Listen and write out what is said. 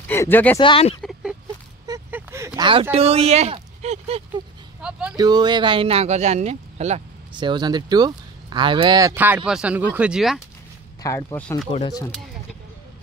ଯୋଗେଶ 1 ଆଉ 2 ଇଏ 2 ଏ ଭାଇ ନାଁ ଜାଣିନି ହେଲା, ସେ ହେଉଛନ୍ତି 2। ଆଉ ଏବେ ଥାର୍ଡ଼ ପର୍ସନକୁ ଖୋଜିବା, ଥାର୍ଡ଼ ପର୍ସନ କୋଉଠି ଅଛନ୍ତି?